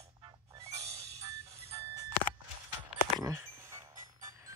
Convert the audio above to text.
ね。